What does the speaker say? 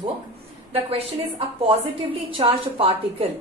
Book. The question is, a positively charged particle.